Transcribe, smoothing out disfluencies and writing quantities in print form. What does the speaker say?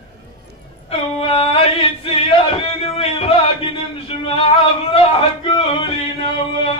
وايد سياغن ويراقن مجمع افراح قولي نوا.